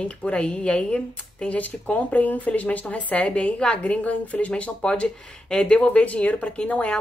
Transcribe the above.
Por aí, e aí tem gente que compra e infelizmente não recebe, aí a gringa infelizmente não pode devolver dinheiro para quem não é.